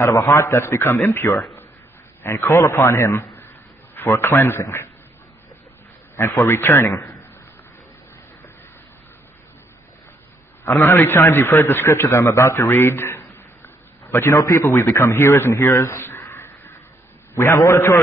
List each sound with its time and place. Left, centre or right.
0.0 s a man's voice: left
3.2 s a sound: left
3.9 s a man's voice: left
6.2 s a man's voice: left
6.9 s a man's voice: left
10.7 s a man's voice: left
14.1 s a man's voice: left
14.7 s a man's voice: left
15.7 s a man's voice: left
16.0 s crow: left
17.3 s a man's voice: left